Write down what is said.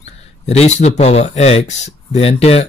Raised to the power x, the entire